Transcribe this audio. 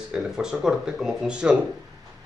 El esfuerzo corte como función.